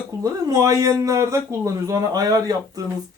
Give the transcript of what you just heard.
Kullanıyoruz? Muayyenlerde kullanıyoruz. Hani ayar yaptığımız.